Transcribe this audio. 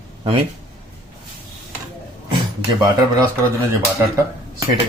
আমি যে butter brush করার জন্য যে বাটারটা সেটাকে।